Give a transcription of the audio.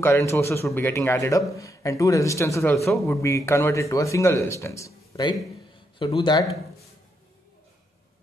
Current sources would be getting added up and two resistances also would be converted to a single resistance, right? So do that.